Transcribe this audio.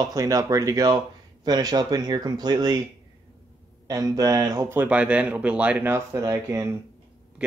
All cleaned up, ready to go. Finish up in here completely, and then hopefully by then it'll be light enough that I can get